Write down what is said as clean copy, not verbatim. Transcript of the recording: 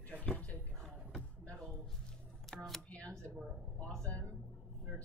Gigantic metal drum pans that were awesome. They're